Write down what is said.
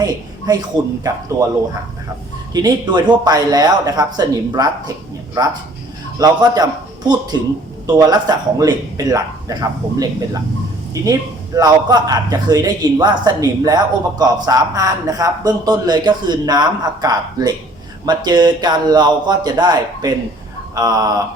ให้คุณกับตัวโลหะนะครับ ทีนี้โดยทั่วไปแล้วนะครับ สนิม rust เนี่ย rust เราก็จะพูดถึงตัวลักษณะของเหล็กเป็นหลักนะครับ ผมเหล็กเป็นหลัก ทีนี้เราก็อาจจะเคยได้ยินว่าสนิมแล้วองค์ประกอบ 3 อันนะครับ เบื้องต้นเลยก็คือน้ำอากาศเหล็ก มาเจอกันเราก็จะได้เป็น